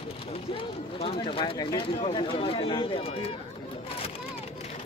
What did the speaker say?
ᱵᱟᱝ ᱪᱟᱵᱟᱭᱮᱫ ᱠᱟᱱ, ᱤᱱᱟᱹᱜ ᱫᱤᱱ ᱠᱷᱚᱱ ᱵᱚᱱ ᱠᱟᱹᱢᱤ ᱠᱟᱱᱟ᱾